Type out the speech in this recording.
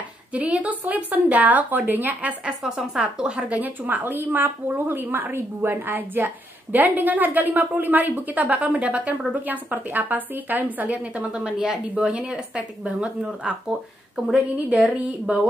Jadi ini tuh slip sendal, kodenya SS01, harganya cuma 55 ribuan aja. Dan dengan harga 55.000 kita bakal mendapatkan produk yang seperti apa sih? Kalian bisa lihat nih teman-teman ya, di bawahnya ini estetik banget menurut aku. Kemudian ini dari bawah.